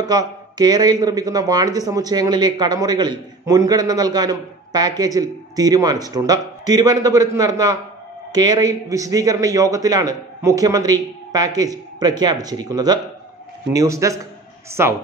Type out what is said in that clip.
കെ-റെയിൽ നിർമ്മിക്കുന്ന വാണിജ്യ സമുച്ചയങ്ങളിലെ കടമുറികളിൽ മുൻഗണന നൽകാനും പാക്കേജിൽ തീരുമാനിച്ചിട്ടുണ്ട്. തിരുവനന്തപുരത്ത് നടന്ന കെ-റെയിൽ വിശദീകരണ യോഗത്തിലാണ് മുഖ്യമന്ത്രി പാക്കേജ് പ്രഖ്യാപിച്ചിരിക്കുന്നത്. News desk south.